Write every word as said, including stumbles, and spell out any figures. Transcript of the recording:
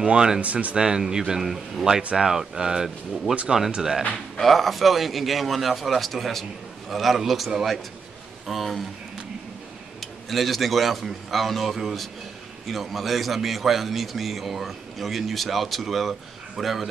One, and since then you've been lights out. Uh, what's gone into that? Uh, I felt in, in game one, I felt I still had some a lot of looks that I liked, um, and they just didn't go down for me. I don't know if it was, you know, my legs not being quite underneath me, or you know, getting used to the altitude or whatever. Whatever.